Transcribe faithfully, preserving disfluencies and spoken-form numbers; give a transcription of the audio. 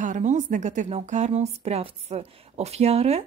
Karmą, z negatywną karmą sprawcy ofiary.